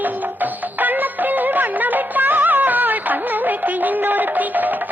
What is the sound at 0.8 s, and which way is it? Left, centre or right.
Music, right.